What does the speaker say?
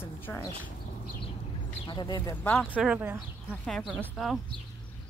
In the trash. Like I did that box earlier. I came from the store.